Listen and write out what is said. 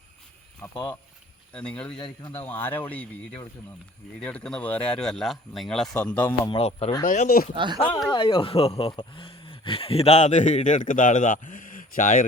അപ്പോൾ നിങ്ങൾ വിചാരിക്കുന്നുണ്ടാവും ആരാ ഈ വീഡിയോ എടുക്കുന്നതെന്ന്. വീഡിയോ എടുക്കുന്ന വേറെ ആരുമല്ല, നിങ്ങളെ സ്വന്തം നമ്മളെ ഒപ്പരമുണ്ടായാലോ. അയ്യോ, ഇതാ അത് വീഡിയോ എടുക്കുന്ന ആളിതാ ഷായർ.